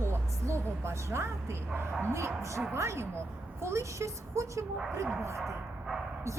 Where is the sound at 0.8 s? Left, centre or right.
Right.